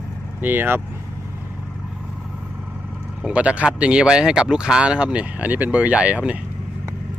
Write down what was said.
นี่ครับ ผมก็จะคัดอย่างนี้ไว้ให้กับลูกค้านะครับนี่ อันนี้เป็นเบอร์ใหญ่ครับนี่